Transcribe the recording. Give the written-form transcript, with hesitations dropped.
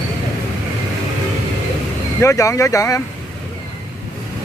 Vô chọn em.